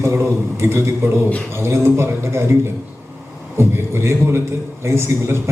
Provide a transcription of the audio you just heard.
പടമോ വികൃതി പടമോ അങ്ങനെയൊന്നും പറയേണ്ട കാര്യമില്ല. ഒരേപോലത്തെ അല്ലെങ്കിൽ സിമിലർ.